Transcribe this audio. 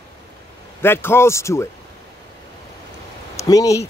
That calls to it. Meaning he